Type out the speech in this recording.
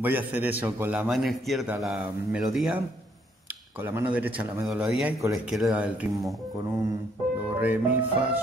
Voy a hacer eso con la mano izquierda la melodía, con la mano derecha la melodía y con la izquierda el ritmo, con un do, re, mi, fa,